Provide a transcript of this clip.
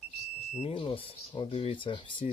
Мінус, о, дивіться, всі.